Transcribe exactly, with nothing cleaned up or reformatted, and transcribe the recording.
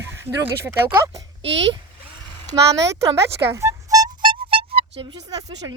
Drugie światełko i mamy trąbeczkę. Żeby wszyscy nas słyszeli.